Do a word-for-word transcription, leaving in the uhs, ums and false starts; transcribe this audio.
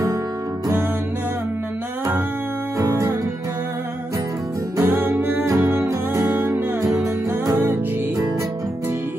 Na na na na na na na na na na G D.